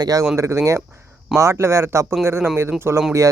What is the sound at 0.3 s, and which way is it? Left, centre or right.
Speech, right.